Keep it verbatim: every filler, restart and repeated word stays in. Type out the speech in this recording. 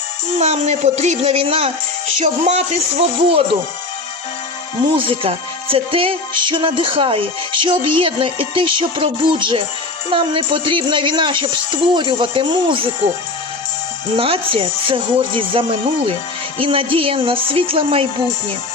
Нам не потрібна війна, щоб мати свободу. Музика — це те, що надихає, що об'єднує, і те, що пробуджує. Нам не потрібна війна, щоб створювати музику. Нація — це гордість за минуле і надія на світле майбутнє.